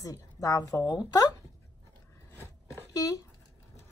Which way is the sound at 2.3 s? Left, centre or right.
Left.